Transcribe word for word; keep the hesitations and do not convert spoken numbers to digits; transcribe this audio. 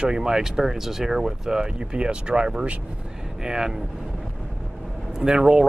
Show you my experiences here with uh, U P S drivers, and then roll.